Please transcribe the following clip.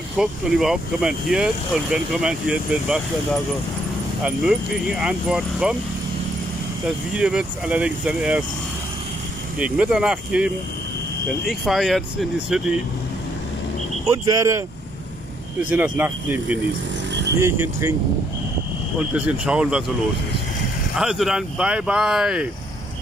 Guckt und überhaupt kommentiert und wenn kommentiert wird, was dann da so an möglichen Antworten kommt. Das Video wird es allerdings dann erst gegen Mitternacht geben, denn ich fahre jetzt in die City und werde ein bisschen das Nachtleben genießen. Bierchen trinken und ein bisschen schauen, was so los ist. Also dann, bye bye!